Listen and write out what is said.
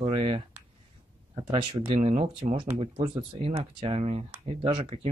Которые отращивают длинные ногти, можно будет пользоваться и ногтями, и даже какими.